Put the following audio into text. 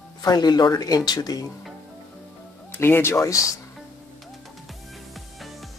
Finally loaded into the LineageOS.